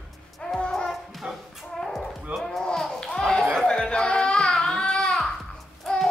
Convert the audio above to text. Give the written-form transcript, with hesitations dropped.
Okay. Well, I can.